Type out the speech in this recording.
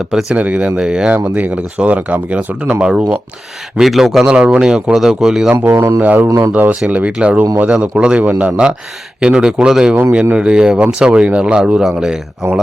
பிரச்சனை இருக்குது, அந்த ஏன் வந்து எங்களுக்கு சோதனை காமிக்கணும்னு சொல்லிட்டு நம்ம அழுவோம். வீட்டில் உட்காந்தாலும் அழுவோம். நீங்கள் குலதெய்வ கோயிலுக்கு தான் போகணும்னு அழுகணுன்ற அவசியம் இல்லை. வீட்டில் அழுவும் போதே அந்த குலதெய்வம் என்னன்னா, என்னுடைய குலதெய்வம் என்னுடைய வம்சாவழியினர்லாம் அழுகுறாங்களே, அவங்களாம்.